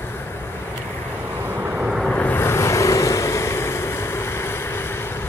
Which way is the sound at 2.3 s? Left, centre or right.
Left.